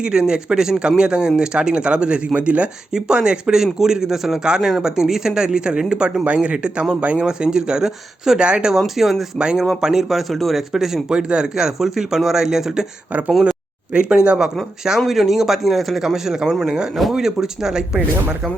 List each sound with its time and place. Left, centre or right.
0.0 s a man's voice: centre
7.3 s a man's voice: centre
8.4 s speech: right
9.0 s speech: centre
9.4 s a man's voice: centre
13.9 s a man's voice: centre